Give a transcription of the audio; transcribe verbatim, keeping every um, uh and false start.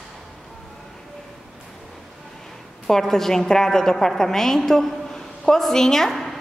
Porta de entrada do apartamento, cozinha.